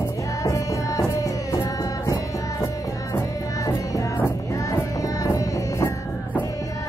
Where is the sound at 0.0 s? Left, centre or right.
Left.